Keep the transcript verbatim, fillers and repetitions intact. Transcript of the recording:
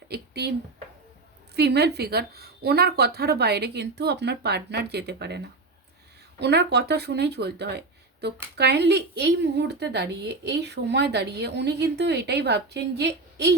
একটি female figure, ওনার কথার বাইরে কিন্তু আপনার পার্টনার যেতে পারে না, ওনার কথা শুনেই চলতে হয়। তো কাইন্ডলি এই মুহূর্তে দাঁড়িয়ে, এই সময় দাঁড়িয়ে উনি কিন্তু এটাই ভাবছেন যে এই।